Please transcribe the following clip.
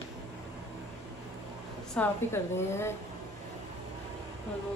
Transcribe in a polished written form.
साफ ही कर दिए हैं।